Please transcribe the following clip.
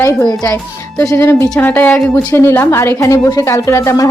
হয়ে যায়। তো সেজন্য বিছানাটাই আগে গুছিয়ে নিলাম। আর এখানে বসে কালকে রাতে আমার